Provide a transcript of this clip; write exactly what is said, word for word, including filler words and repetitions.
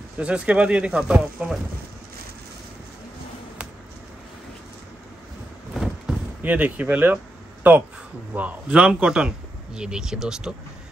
जैसे इसके बाद ये दिखाता हूँ आपको मैं, ये देखिए पहले आप टॉप, वाह, जाम कॉटन। ये देखिए दोस्तों।